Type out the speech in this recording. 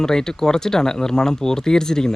Rate കുറച്ചിട്ടാണ് നിർമ്മാണം പൂർത്തീകരിച്ചിരിക്കുന്നത്.